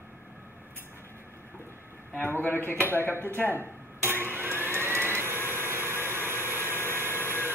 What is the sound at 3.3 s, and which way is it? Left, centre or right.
Speech, left.